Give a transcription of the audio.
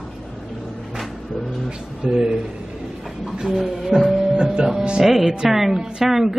Birthday. Hey, it turned.